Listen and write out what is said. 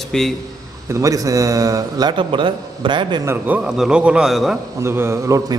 HP இது மாதிரி லேப்டாப்போட brand என்ன இருக்கோ அந்த லோகோலாம் அதை தான் வந்து லோட் பண்ணி.